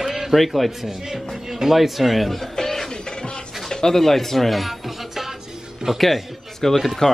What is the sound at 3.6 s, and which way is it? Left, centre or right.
Music, centre.